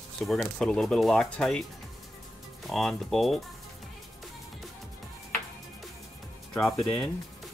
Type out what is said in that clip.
So we're going to put a little bit of Loctite on the bolt, drop it in.